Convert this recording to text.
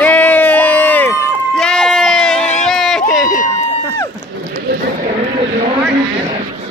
Yay! Yay!